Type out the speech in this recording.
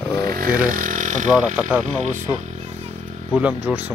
تېره دواړه قطارونه وسو، پول هم جوړ سو.